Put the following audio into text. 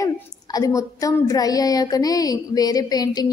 అది మొత్తం డ్రై అయ్యాకనే వేరే పెయింటింగ్.